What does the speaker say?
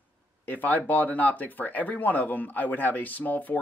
If I bought an optic for every one of them, I would have a small